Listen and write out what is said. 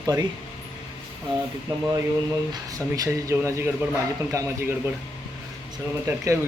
दुपारी. तिथनं मग येऊन मग समीक्षाची जेवणाची गडबड, माझी पण कामाची गडबड, सगळं. मग त्यात काय.